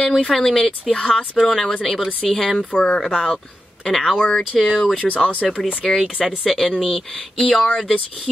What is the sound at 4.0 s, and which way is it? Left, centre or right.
Speech, centre.